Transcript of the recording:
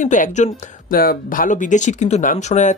কিন্তু একজন ভালো বিদেশির কিন্তু নাম শোনা।